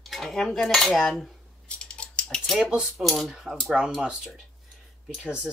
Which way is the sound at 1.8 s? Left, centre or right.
Centre.